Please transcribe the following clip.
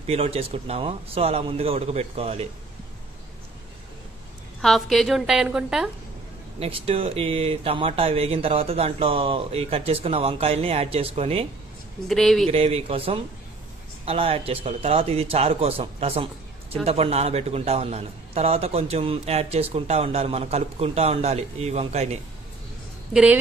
Peel out చేసుకుంటున్నాము. So అలా ముందుగా ఉడకబెట్టుకోవాలి. హాఫ్ కేజీ ఉంటాయి అనుకుంటా. నెక్స్ట్ ఈ టమాటా వేగిన తర్వాత దాంట్లో ఈ కట్ చేసుకున్న వంకాయల్ని యాడ్ చేసుకొని గ్రేవీ కోసం అలా యాడ్ చేసుకోవాలి. తర్వాత ఇది చారు కోసం రసం చింతపండు నానబెట్టుకుంటా ఉన్నాను. తర్వాత కొంచెం యాడ్ చేసుకుంటా ఉండాలి, మనం కలుపుకుంటా ఉండాలి ఈ వంకాయని. గ్రేవీ.